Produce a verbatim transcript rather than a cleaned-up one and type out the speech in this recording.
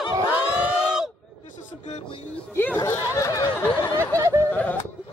This is some good weed. Yeah.